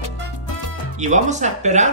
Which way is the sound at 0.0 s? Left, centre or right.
Left.